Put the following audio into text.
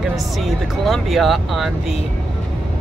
Going to see the Columbia on the